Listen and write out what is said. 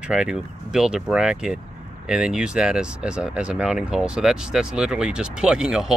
Try to build a bracket and then use that as a mounting hole. So that's literally just plugging a hole.